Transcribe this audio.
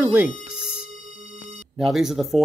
Links. Now these are the four